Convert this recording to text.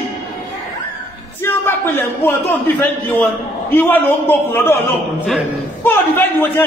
Tí wọ́n bá pinlẹ̀ mú ọ tó ń dìfẹ́ǹdì wọn, ìwọ ló ń gbókùn lọ́dọ̀ náà. Bóò dìfẹ́ǹdì wọn tí.